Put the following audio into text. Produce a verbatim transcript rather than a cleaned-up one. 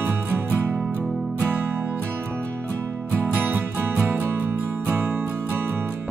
(no speech)